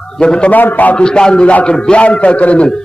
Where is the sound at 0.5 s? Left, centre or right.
Left.